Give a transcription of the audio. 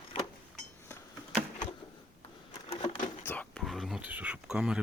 Так, повернутися, щоб камери.